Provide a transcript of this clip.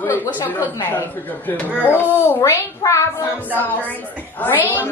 What's your cook name? Ooh, ring problems. Ring.